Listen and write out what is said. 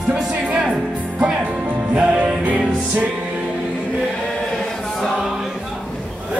Skal vi synge? Kom igjen! Jeg vil synge en sang.